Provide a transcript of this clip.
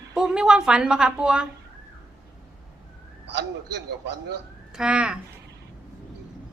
ปู่มีความฝันบ่คะปู่ ฝันเมื่อคืนก็ฝันเนาะ ค่ะ